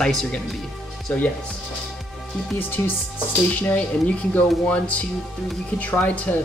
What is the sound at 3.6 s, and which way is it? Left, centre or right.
Speech, centre.